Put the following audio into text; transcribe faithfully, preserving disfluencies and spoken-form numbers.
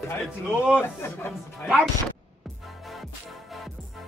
Jetzt los! Bam!